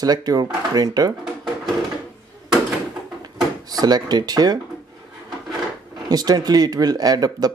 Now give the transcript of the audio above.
Select your printer, select it here. Instantly it will add up the